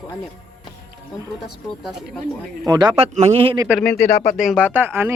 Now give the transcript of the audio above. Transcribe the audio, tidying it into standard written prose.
Kuan Tong prutas-prutas ipakuan. O dapat mangihi ni permente dapat ding bata ani.